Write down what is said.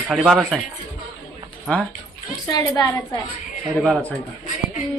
12:30चा आहे हा? 12:30चा आहे. 12:30चा आहे का?